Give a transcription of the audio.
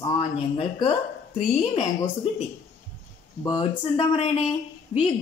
ആ, ഞങ്ങൾക്ക് 3 മാംഗോസ് കിട്ടി. ബേർഡ്സ് എന്താ പറയണേ? വി.